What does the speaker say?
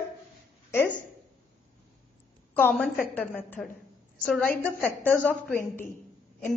Is common factor method. So write the factors of 20 in.